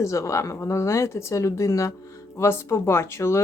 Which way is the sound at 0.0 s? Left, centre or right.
Left.